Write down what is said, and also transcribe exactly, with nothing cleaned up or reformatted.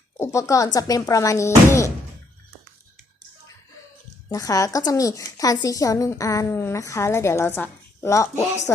อุปกรณ์จะเป็นประมาณนี้ นะคะ ก็จะมีฐานสีเขียวหนึ่งอันนะคะ แล้วเดี๋ยวเราจะเลาะส่วน